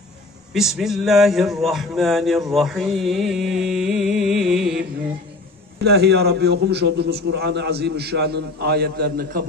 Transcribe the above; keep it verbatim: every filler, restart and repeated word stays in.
Bismillahirrahmanirrahim. İlahi ya Rabbi, okumuş olduğumuz Kur'an-ı Azimüşşan'ın ayetlerini kabul